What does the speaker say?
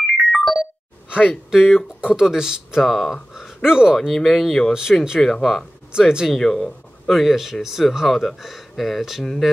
はい、ということでした。如果你们有兴趣的话，最近有2月14号的，情人。